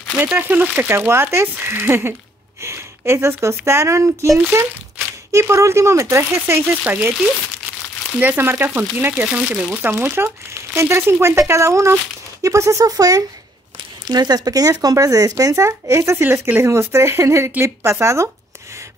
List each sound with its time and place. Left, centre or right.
0.2 s speech: right
4.4 s speech: right
5.3 s speech: right
8.2 s speech: right
9.8 s speech: right
14.0 s speech: right
16.2 s speech: right
16.6 s speech: right